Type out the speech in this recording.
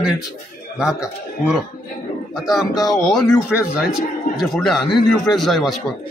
नाका पुरो. आतां आमकां हो न्यू फेस जायच, हेजे फुडले आनी न्यू फेस जाय वास्कोन.